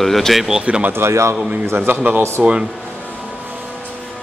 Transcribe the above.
Der Jay braucht wieder mal 3 Jahre, um irgendwie seine Sachen da rauszuholen.